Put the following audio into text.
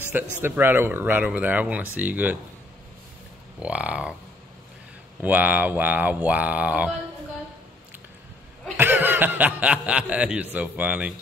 Step right over there. I want to see you good. Wow. Wow, wow, wow. You're so funny.